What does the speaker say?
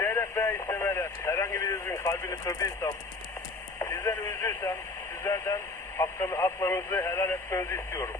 Bilerek veya istemeyerek herhangi birinizin kalbini kırdıysam, sizleri üzdüysem sizlerden haklarınızı helal etmenizi istiyorum.